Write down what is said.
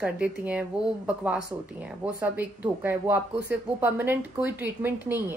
कर देती हैं वो बकवास होती हैं, वो सब एक धोखा है, वो आपको सिर्फ वो परमानेंट कोई ट्रीटमेंट नहीं है।